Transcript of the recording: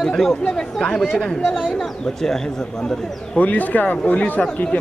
कहाँ है बच्चे, कहाँ हैं? बच्चे हैं सर अंदर है। पुलिस आपकी क्या?